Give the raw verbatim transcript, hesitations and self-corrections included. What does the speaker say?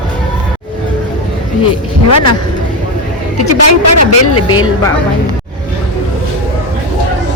हे हे ना, तिची बाई ना, बेल बेल बा बाई.